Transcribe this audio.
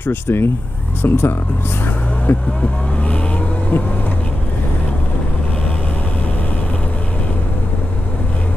Interesting sometimes.